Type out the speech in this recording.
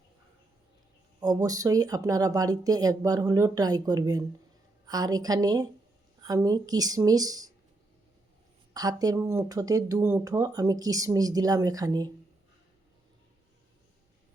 অবশ্যই আপনারা বাড়িতে একবার হলেও ট্রাই করবেন। আর এখানে আমি কিশমিশ হাতের মুঠোতে দু মুঠো আমি কিশমিশ দিলাম এখানে।